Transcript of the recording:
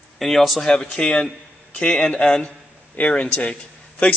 And you also have a K&N air intake. Thanks.